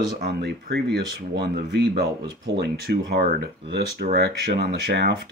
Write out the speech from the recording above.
On the previous one, the V-belt was pulling too hard this direction on the shaft.